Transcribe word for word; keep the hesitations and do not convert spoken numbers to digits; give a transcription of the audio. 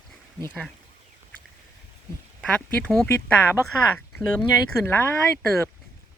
นี่ค่ะ ผักพิษหูพิษตาบ่ค่ะ เริ่มใหญ่ขึ้นหลายเติบ